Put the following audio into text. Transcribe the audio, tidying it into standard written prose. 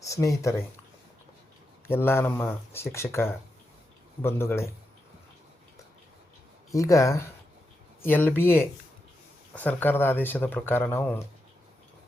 ಸ್ನೇಹಿತರೆ, ಎಲ್ಲ ನಮ್ಮ ಶಿಕ್ಷಕ ಬಂಧುಗಳೇ, ಈಗ LBA ಸರ್ಕಾರದ ಆದೇಶದ ಪ್ರಕಾರ ನಾವು.